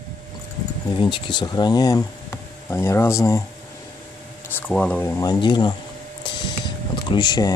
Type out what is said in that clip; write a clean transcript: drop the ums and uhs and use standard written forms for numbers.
Винтики сохраняем, они разные. Складываем отдельно. Отключаем.